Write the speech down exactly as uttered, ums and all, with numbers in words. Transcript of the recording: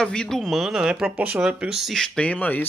Vida humana, né, proporcionada pelo sistema esse.